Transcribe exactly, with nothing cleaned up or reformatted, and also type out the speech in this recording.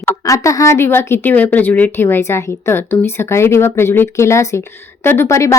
आता हा दिवा किती वेळ प्रज्वलित ठेवायचा आहे? तर तुम्ही सकाळी दिवा प्रज्वलित केला असेल तर दुपारी.